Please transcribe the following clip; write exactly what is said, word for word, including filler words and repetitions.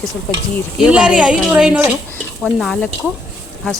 ಸ್ವಲ್ಪ ಜೀರಿಗೆ, ಇಲ್ಲ ರೀ, ಐನೂರು, ಐನೂರು. ಒಂದು ನಾಲ್ಕು.